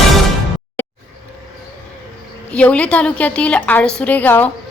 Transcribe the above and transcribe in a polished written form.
येवले तालुक्यातील आडसुरे गाव.